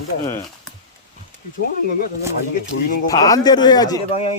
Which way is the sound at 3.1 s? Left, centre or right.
Centre.